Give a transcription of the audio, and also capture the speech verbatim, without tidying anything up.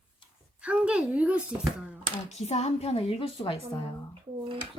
한 개 읽을 수 있어요. 어, 기사 한 편을 읽을 수가 있어요.